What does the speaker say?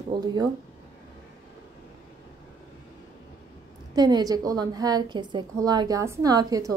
Oluyor. Deneyecek olan herkese kolay gelsin, afiyet olsun.